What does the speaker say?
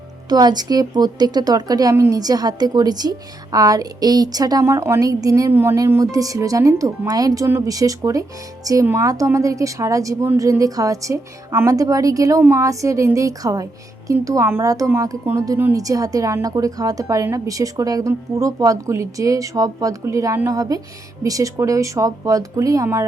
তো আজকে প্রত্যেকটা তরকারি আমি নিজে হাতে করেছি। আর এই ইচ্ছাটা আমার অনেক দিনের মনের মধ্যে ছিল জানেন তো, মায়ের জন্য বিশেষ করে, যে মা তো আমাদেরকে সারা জীবন রেঁধে খাওয়াচ্ছে, আমাদের বাড়ি গেলেও মা সে রেঁধেই খাওয়ায়, কিন্তু আমরা তো মাকে কোনোদিনও নিজে হাতে রান্না করে খাওয়াতে পারি না। বিশেষ করে একদম পুরো পদগুলি, যে সব পদগুলি রান্না হবে, বিশেষ করে ওই সব পদগুলি আমার।